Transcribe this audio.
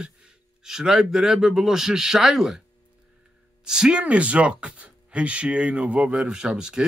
שרייבט דער רבי בלשון שאלה, צי מ'זאגט הושיענו ו' ערב שבת.